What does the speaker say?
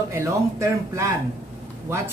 A long-term plan. Watch.